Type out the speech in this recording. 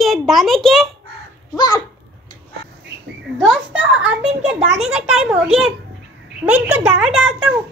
ये दाने के वक्त। दोस्तों अब इनके दाने का टाइम हो गया, मैं इनको दाना डालता हूँ।